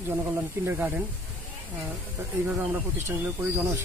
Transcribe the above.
জনকল্যাণ কিন্ডার garden, এইভাবে আমরা প্রতিষ্ঠানগুলো করি।